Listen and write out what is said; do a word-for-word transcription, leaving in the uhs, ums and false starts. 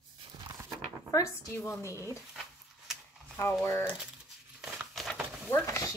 First, you will need our worksheet.